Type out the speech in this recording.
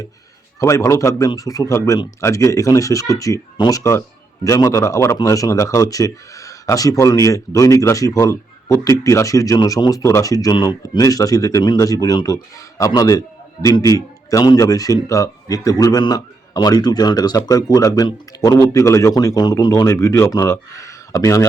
সবাই ভালো থাকবেন, সুস্থ থাকবেন। আজকে এখানে শেষ করছি। নমস্কার, জয় মা তারা। আবার আপনাদের সঙ্গে দেখা হচ্ছে রাশিফল নিয়ে। দৈনিক রাশিফল প্রত্যেকটি রাশির জন্য, সমস্ত রাশির জন্য, মেষ রাশি থেকে মীন রাশি পর্যন্ত আপনাদের দিনটি কেমন যাবে সেটা দেখতে ভুলবেন না। আমার ইউটিউব চ্যানেলটাকে সাবস্ক্রাইব করে রাখবেন। পরবর্তীকালে যখনই কোনো নতুন ধরনের ভিডিও আমি।